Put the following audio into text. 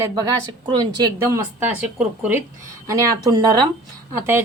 बघा, असे क्रोंची एकदम मस्त असे कुरकुरीत आणि आतून नरम. आता.